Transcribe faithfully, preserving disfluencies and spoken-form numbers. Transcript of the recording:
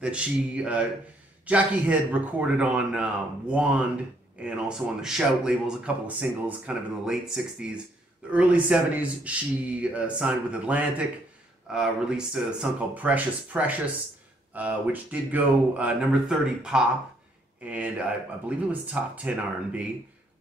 That she, uh, Jackie had recorded on uh, Wand and also on the Shout labels, a couple of singles kind of in the late sixties. The early seventies, she uh, signed with Atlantic, uh, released a song called Precious Precious, uh, which did go uh, number thirty pop, and I, I believe it was top ten R and B.